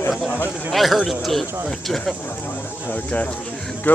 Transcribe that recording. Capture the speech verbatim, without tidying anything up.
I heard it did. But, uh, Okay. Good.